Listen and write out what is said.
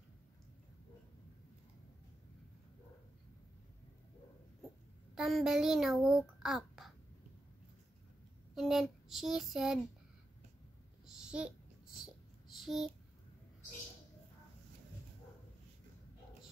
Thumbelina woke up. And then she said, she.